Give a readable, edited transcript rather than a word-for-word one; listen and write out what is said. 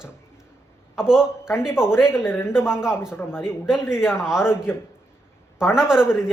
அப்போது கண்டிப்பாக ஒரே கல்ல ரெண்டு மாங்காய் அப்படின்னு சொல்கிற மாதிரி உடல் ரீதியான ஆரோக்கியம், பணவரவு ரீதியான.